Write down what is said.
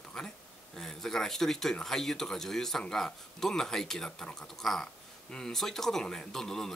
とかね、それから一人一人の俳優とか女優さんがどんな背景だったのかとか、そういったこともね、どんどんどんどん。